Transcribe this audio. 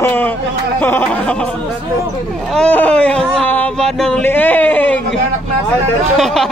Ay, ang haba ng lieg.